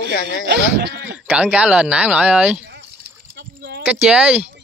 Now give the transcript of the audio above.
Cẩn cá lên nãy ông nội ơi. Cá chê.